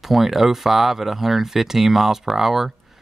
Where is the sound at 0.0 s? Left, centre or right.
Centre.